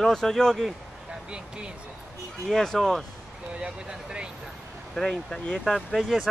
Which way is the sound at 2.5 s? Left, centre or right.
Centre.